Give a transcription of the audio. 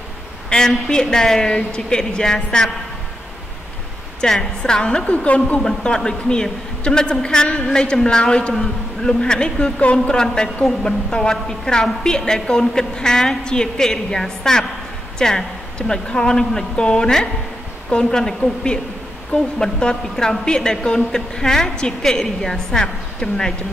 អានពាក្យដែលជាកិរិយាសព្ទចាស្រង់នោះគឺកូនគូសបន្ទាត់ដូចគ្នា។ ចំណុចសំខាន់នៃចម្លើយលំហាត់នេះគឺកូនគ្រាន់តែគូសបន្ទាត់ពីក្រោមពាក្យដែលកូនគិតថាជាកិរិយាសព្ទចាចំណុចខនិងចំណុចគណាកូនគ្រាន់តែគូសពាក្យគូសបន្ទាត់ពីក្រោមពាក្យដែលកូនគិតថាជាកិរិយាសព្ទចំណែក